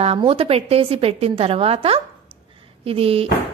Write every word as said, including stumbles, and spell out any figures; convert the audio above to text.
మూత పెట్టేసి పెట్టిన తర్వాత ఇది.